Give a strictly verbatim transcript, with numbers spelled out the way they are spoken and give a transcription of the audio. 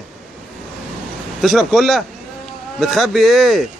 تشرب كله؟ بتخبي إيه؟